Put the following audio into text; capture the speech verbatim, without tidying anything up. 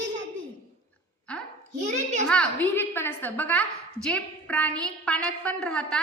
आ? हा, विहिरीत पण असतं. बघा, जे प्राणी पाण्यात पण राहतात.